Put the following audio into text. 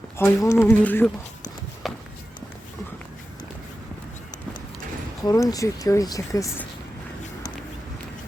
Hayvan anırıyor. Horon çekiyor iki kız.